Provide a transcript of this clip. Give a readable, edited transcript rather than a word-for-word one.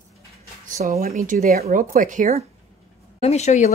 So let me do that real quick here. Let me show you a